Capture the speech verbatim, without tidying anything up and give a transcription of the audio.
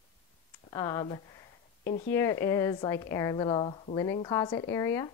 Um, in here is like our little linen closet area.